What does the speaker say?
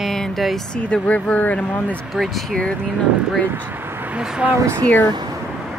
And I see the river, and I'm on this bridge here, leaning on the bridge. And there's flowers here.